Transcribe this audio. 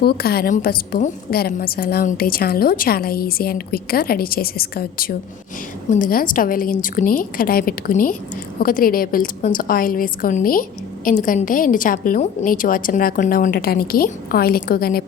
ఉప్పు, కారం, పసుపు, గరం మసాలా ఉంటే చాలు. చాలా ఈజీ అండ్ క్విక్గా రెడీ చేసేసుకోవచ్చు. ముందుగా స్టవ్ వెలిగించుకుని కడాయి పెట్టుకుని ఒక 3 టేబుల్ స్పూన్స్ ఆయిల్ వేసుకోండి. ఎందుకంటే ఎండు చేపలు నీచు వాసన రాకుండా ఉండటానికి ఆయిల్ ఎక్కువగానే.